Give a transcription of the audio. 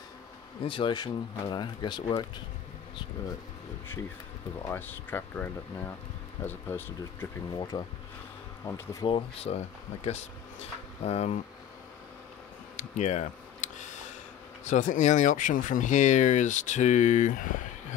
Insulation, I don't know, I guess it worked. It's got a sheath of ice trapped around it now, as opposed to just dripping water onto the floor, so I guess. Yeah. So I think the only option from here is to